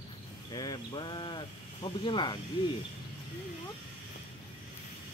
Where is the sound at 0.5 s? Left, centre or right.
Centre.